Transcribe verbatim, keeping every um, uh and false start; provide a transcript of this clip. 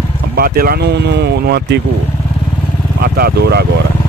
Vamos bater lá no, no, no antigo matadouro agora.